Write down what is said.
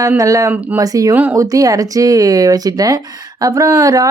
நல்லா மசியும் ஊற்றி அரைச்சி வச்சுட்டேன். அப்புறம்.